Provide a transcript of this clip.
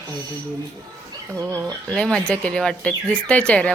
हो, लय मज्जा केली वाटते, दिसतंय चेहऱ्या.